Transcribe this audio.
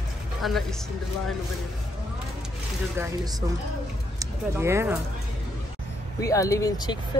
Anna is in the line over there. She just got here, so yeah. We are leaving Chick-fil.